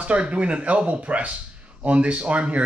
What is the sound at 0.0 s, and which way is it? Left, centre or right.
Speech, right.